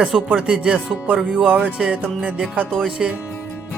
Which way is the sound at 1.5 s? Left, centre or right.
Centre.